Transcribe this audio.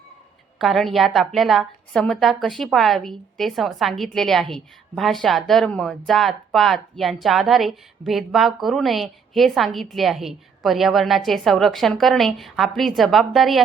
कारण यात आपल्याला समता कशी पाळावी ते सांगितलेले आहे. भाषा, धर्म, जात पात यांच्या आधारे भेदभाव करू नये हे सांगितले आहे. पर्यावरणाचे संरक्षण करणे आपली जबाबदारी.